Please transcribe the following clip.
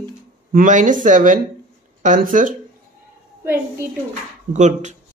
Minus 7, answer? 22. Good.